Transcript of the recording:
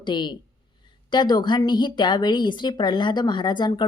होते. त्या दोघांनीही त्यावेळी श्री प्रल्हाद महाराजांकडून.